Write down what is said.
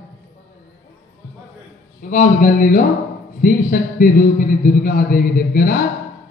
సుభాష్ గల్లీలో శ్రీ శక్తి రూపిణి దుర్గాదేవి దగ్గర.